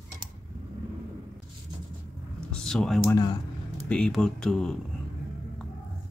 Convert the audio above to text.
So I wanna be able to.